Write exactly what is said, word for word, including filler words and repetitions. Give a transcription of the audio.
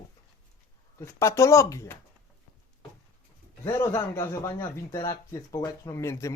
To jest patologia. Zero zaangażowania w interakcję społeczną między